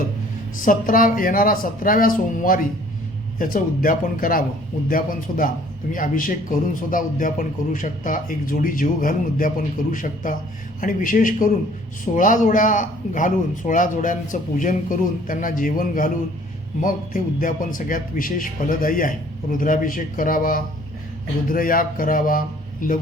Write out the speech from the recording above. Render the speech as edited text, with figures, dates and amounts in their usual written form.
येणारा 17व्या सोमवारी याचं उद्यापन करावं. उद्यापनसुद्धा तुम्ही अभिषेक करूनसुद्धा उद्यापन करू शकता, एक जोडी जेव घालून उद्यापन करू शकता आणि विशेष करून 16 जोड्या घालून 16 जोड्यांचं पूजन करून त्यांना जेवण घालून मग ते उद्यापन सगळ्यात विशेष फलदायी आहे. रुद्राभिषेक करावा, रुद्रयाग करावा.